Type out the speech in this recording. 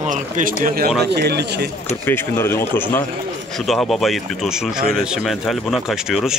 45 diyor. Yanındaki 52. 45 bin lira diyor otosuna. Şu daha baba yiğit bir tosun. Şöyle simental. Buna kaç diyoruz?